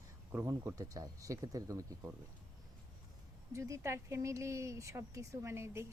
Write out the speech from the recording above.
গ্রহণ করতে চায়, সেক্ষেত্রে তুমি কি করবে? যদি তার ফ্যামিলি সব কিছু মানে দেখে।